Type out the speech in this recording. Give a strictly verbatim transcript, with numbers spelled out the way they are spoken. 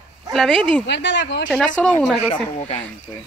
La vedi? Guarda la coscia. Ce n'è solo una così. Provocante.